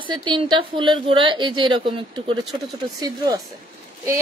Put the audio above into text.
তিনটা ফুলের গোড়ায় এই যে এরকম একটু করে ছোট ছোট ছিদ্র আছে। এই।